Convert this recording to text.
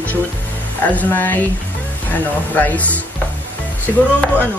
As my rice. Siguro,